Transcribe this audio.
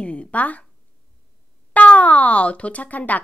语吧。到 도착한다.